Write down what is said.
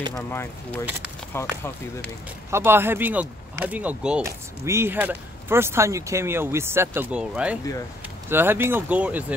My mind towards healthy living. How about having a goal? We had first time you came here, we set the goal, right? Yeah. So having a goal is